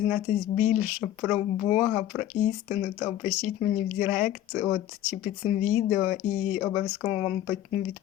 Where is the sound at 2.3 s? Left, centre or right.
Left.